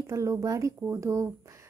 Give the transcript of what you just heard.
Talo badi kudob.